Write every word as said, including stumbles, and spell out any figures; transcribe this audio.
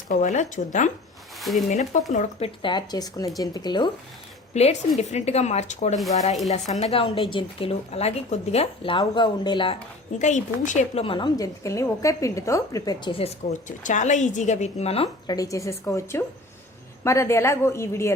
చేసుకోవాలో చూద్దాం. ఇవి మినప్పప్పును ఉడకపెట్టి తయారు చేసుకున్న జంతికలు. ప్లేట్స్ని డిఫరెంట్గా మార్చుకోవడం ద్వారా ఇలా సన్నగా ఉండే జంతికలు, అలాగే కొద్దిగా లావుగా ఉండేలా, ఇంకా ఈ పువ్వు షేప్లో మనం జంతికల్ని ఒకే పిండితో ప్రిపేర్ చేసేసుకోవచ్చు. చాలా ఈజీగా వీటిని మనం రెడీ చేసేసుకోవచ్చు. మరి అది ఎలాగో ఈ వీడియో.